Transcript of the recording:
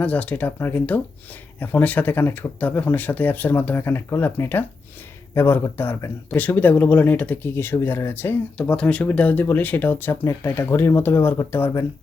Just এটা আপনার কিন্তু ফোনের সাথে কানেক্ট করতে হবে। ফোনের সাথে অ্যাপসের মাধ্যমে কানেক্ট করলে আপনি এটা ব্যবহার করতে পারবেন। তো এই সুবিধাগুলো বলে নিই, এটাতে কী কী সুবিধা রয়েছে। তো প্রথমে সুবিধা যদি বলি, সেটা হচ্ছে আপনি একটা এটা ঘড়ির মতো ব্যবহার করতে পারবেন।